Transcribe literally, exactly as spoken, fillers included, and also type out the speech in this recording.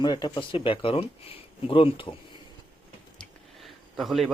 আমরা এটা পাচ্ছি ব্যাকরণ গ্রন্থ। তাহলে এবার।